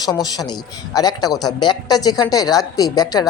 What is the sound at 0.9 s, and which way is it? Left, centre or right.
Speech, centre.